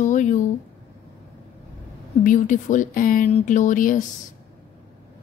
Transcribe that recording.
Show you beautiful and glorious.